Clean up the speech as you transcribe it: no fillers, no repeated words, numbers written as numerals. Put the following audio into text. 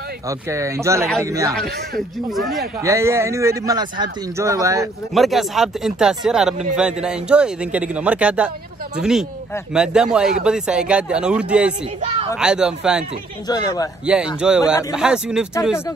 Okay, enjoy laga dhigi miyaa? Yeah, anyway, dhib mala asxaabta, enjoy waaye. Marka asxaabta, intaas yar aan rabna, mafahanti, inaan enjoy idinka dhigno. Marka hadda Zafni, maadaama ay iga badisa ay gaadi anoo hurdiyaysi, caadi waa, mafahanti? Enjoy le waay. Yeah, enjoy waaye. Maxaa sigu naftiroos?